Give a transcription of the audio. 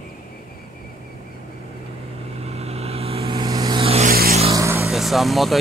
Tässä on Moto.